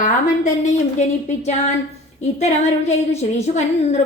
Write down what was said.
കാമൻ തന്നെയും ജനിപ്പിച്ചാൻ. ഇത്തരമരുൾ ചെയ്തു ശ്രീശുകൻ.